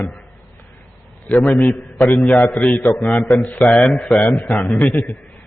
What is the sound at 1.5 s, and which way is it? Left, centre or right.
A man's voice, centre.